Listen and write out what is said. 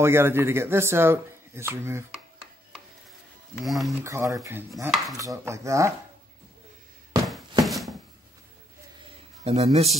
All we got to do to get this out is remove one cotter pin. That comes out like that. And then this